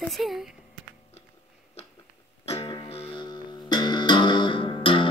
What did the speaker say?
Is here.